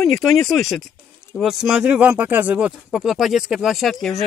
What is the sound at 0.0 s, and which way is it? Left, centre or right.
Speech, centre.